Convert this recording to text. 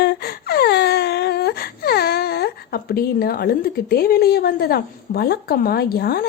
அப்படின்னு அழுந்துக்கிட்டே வெளியே வந்ததாம். வழக்கமா யானை